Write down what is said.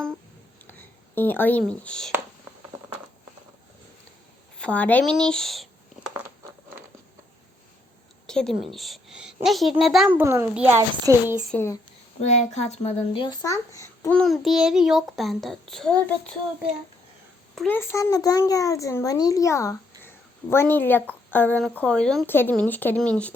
Ayı miniş. Fare miniş. Kedi miniş. Nehir, neden bunun diğer serisini buraya katmadın diyorsan bunun diğeri yok bende. Tövbe tövbe. Buraya sen neden geldin? Vanilya. Vanilya adını koydum. Kedi miniş, kedi miniş.